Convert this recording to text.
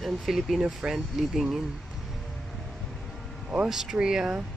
And Filipino friend living in Austria.